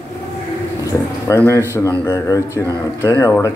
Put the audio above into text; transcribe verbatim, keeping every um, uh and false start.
Five minutes நாங்கள் கழித்து நாங்கள் தேங்காய் உடை.